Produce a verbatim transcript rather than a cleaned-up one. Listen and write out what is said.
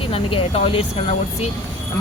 ನನಗೆ ಟಾಯ್ಲೆಟ್ಸ್ಗಳನ್ನ ಒಡಿಸಿ.